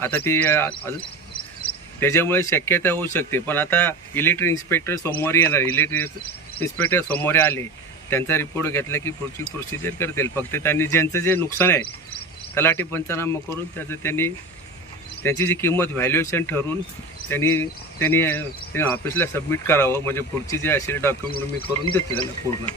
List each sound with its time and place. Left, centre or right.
0.0 s speech: centre
1.6 s cricket: centre
2.0 s speech: centre